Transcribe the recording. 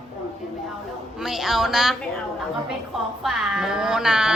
ไม่เอานะ ไม่เอาก็เป็นของฝาก โมนะ